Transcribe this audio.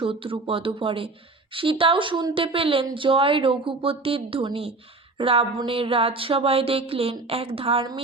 শত্রুপদ ভরে। সীতাও শুনতে পেলেন জয় রঘুপতির ধ্বনি। রাবণের রাজসভায় দেখলেন এক ধার্মিক।